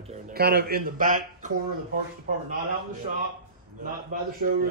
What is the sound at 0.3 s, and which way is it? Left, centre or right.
Speech, right.